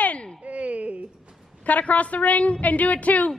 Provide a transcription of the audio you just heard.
Hey. Cut across the ring and do it too.